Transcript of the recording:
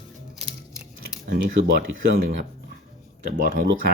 อันนี้คือบอร์ดอีกเครื่องหนึ่งครับ แต่บอร์ดของลูกค้า